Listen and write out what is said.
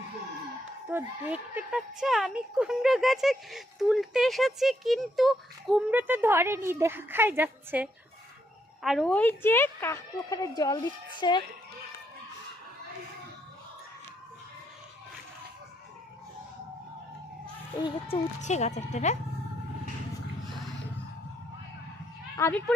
তো দেখতে পাচ্ছ আমি কুমড়ো গাছে তুলতে এসেছি, কিন্তু কুমড়ো তো ধরেনি, দেখাই যাচ্ছে। আর ওই যে কাকু ওখানে জল দিচ্ছে। এই হচ্ছে উচ্ছে গাছ একটা, না? আমি পুরো।